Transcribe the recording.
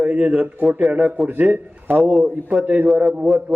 5-5 10 ಕೋಟಿ ಹಣ ಕೊಡಿಸಿ ಅವು 25 ವಾರ 30.